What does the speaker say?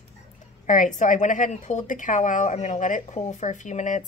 All right, so I went ahead and pulled the cow out. I'm gonna let it cool for a few minutes.